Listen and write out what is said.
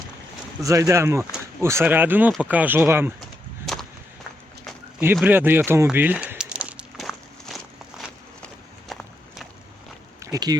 Зайдемо усередину, покажу вам гібридний автомобіль, який